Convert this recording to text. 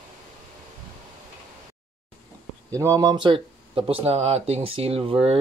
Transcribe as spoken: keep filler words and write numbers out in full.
Yan mga ma'am sir, tapos na ang ating silver.